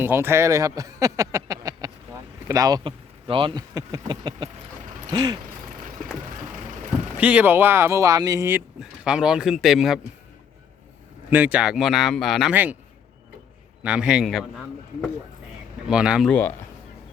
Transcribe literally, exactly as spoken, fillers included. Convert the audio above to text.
ของแท้เลยครับ กระเดาร้อน พี่แกบอกว่าเมื่อวานนี้ฮีทความร้อนขึ้นเต็มครับ เนื่องจากหม้อน้ำอ่าน้ำแห้ง น้ำแห้งครับ น้ำรั่วแตก หม้อน้ำรั่ว